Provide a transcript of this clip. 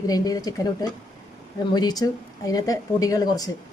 Grind ചെയ്ത ചിക്കനിട്ട് മൊരിച്ചു. അതിനകത്ത് പൊടികൾ കുറച്ച്.